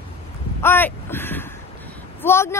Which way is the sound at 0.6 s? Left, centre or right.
Centre.